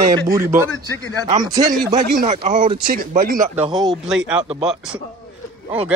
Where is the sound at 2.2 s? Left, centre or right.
Right.